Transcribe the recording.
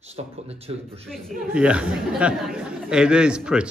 Stop putting the toothbrushes in. Yeah, it is pretty.